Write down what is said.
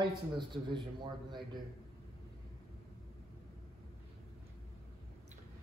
Fights in this division more than they do.